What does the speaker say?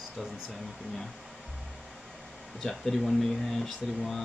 Doesn't say anything here. But yeah, 31 megahash, 31.